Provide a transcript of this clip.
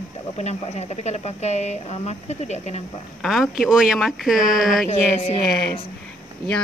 Tak berapa nampak sangat. Tapi kalau pakai marker tu dia akan nampak. Ah, okey. Oh, yang marker. Ah, marker, yes. Yang.